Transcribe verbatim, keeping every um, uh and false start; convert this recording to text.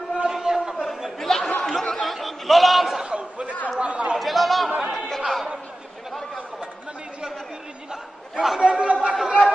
Bila looloo am sax te looloo am.